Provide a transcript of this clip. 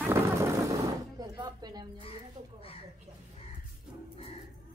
फिर पापे ने मेरा तो।